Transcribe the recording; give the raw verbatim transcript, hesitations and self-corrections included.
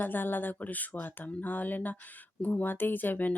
আলাদা আলাদা করে শোয়াতাম, নাহলে না ঘুমাতেই যাবে না।